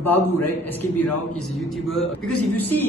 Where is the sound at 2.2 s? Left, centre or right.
Left.